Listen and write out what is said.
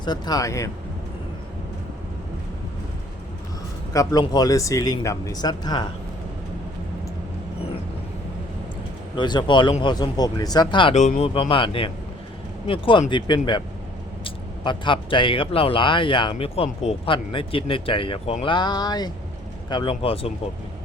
ศรัทธาแฮง กับหลวงพ่อฤาษีลิงดำนี่ศรัทธา โดยเฉพาะหลวงพ่อสมภพนี่ศรัทธาโดยบ่มีประมาณแฮง มีความที่เป็นแบบประทับใจกับลาวหลายอย่าง มีความผูกพันในจิตในใจเจ้าของหลาย กับหลวงพ่อสมภพนี่